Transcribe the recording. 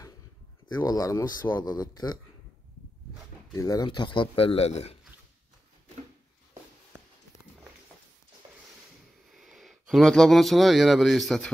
Devorlarimiz suvaqda turibdi. Yerlar ham taxlab beriladi. Hurmatli obunachilar, yana bir eslatib.